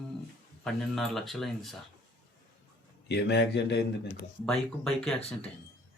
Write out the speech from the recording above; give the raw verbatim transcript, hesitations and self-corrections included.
పన్నెండున్నర లక్షలు అయింది సార్. ఏం యాక్సిడెంట్ అయింది మీకు? Bike bike accident అయింది.